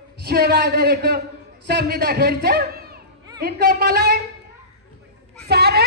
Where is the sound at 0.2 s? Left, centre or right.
Right.